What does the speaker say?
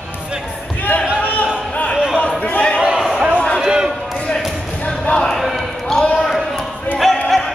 6, 9, 8, 6, 5, 4, 3.